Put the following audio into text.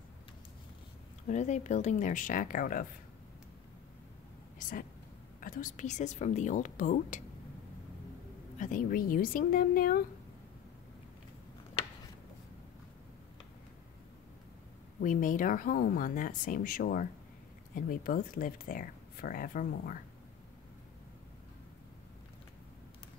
What are they building their shack out of? Are those pieces from the old boat? Are they reusing them now? We made our home on that same shore, and we both lived there forevermore.